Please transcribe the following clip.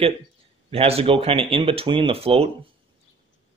It has to go kind of in between the float.